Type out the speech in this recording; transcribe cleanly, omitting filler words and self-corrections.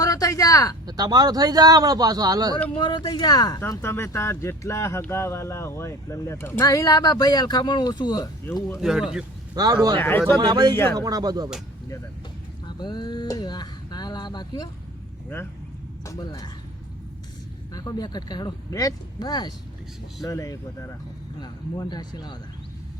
મોરો થઈ જા. તમારો થઈ જા હમણાં પાછો હાલ જ. બોલો, મોરો થઈ જા. તમે તાર જેટલા હગાવાલા હોય એટલા લેતા આવો. નહીં લાબા ભાઈ, અલખામણ ઓછું હે. એવું હોય? રાવ ડોહા, આ ખમણ આ બાજુ ગયો, ખમણ આ બાજુ આપણે. લેતા. હા ભાઈ, વાહ, આ લા બાકી હો. હા? બોલા, નાખો બે કટકા હેડો. બે જ? બસ. લે લે, એક વધારે રાખો. હા, મોહન રાશી લાવો તા.